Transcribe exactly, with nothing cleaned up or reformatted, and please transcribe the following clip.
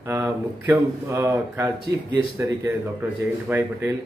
મુખ્ય chief guest તરીકે doctor જયંતભાઈ Patel.